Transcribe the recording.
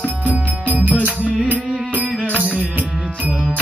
बजिरहेछ।